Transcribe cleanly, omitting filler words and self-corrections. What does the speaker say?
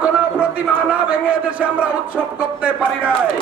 কোন প্রতিমা না ভেঙে দেশে আমরা উৎসব করতে পারি নাই।